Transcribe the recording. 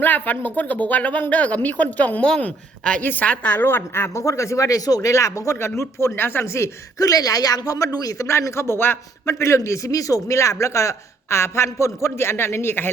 ราฝันบางคนก็บอกว่าระวังเด้อ ก็มีคนจ้องมอง อิจฉาตาร้อน บางคนก็สิว่าได้โชคได้ลาภ บางคนก็หลุดพ้นจั่งซั้นซี้ คือหลายๆ อย่าง พอมาดูอีกตำราหนึ่งเขาบอกว่ามันเป็นเรื่องดีสิมีโชคมีลาภ แล้วก็ผ่านพ้นคนที่อันนั้นอันนี้ก็ให้